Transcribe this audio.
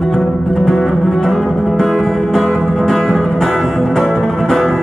(no speech)